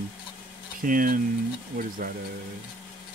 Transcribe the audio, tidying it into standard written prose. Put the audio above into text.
Pin, what is that?